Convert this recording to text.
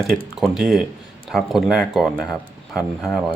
สิทธิ์คนที่ทักคนแรกก่อนนะครับ1,500